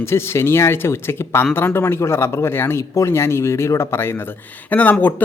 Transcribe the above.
ശനിയാഴ്ച ഉച്ചയ്ക്ക് 12 മണിക്കുള്ള റബ്ബർ വിലയാണ് ഇപ്പോൾ ഞാൻ ഈ വീഡിയോയിലൂടെ പറയുന്നത്. എന്നാൽ നമുക്ക് ഒട്ടും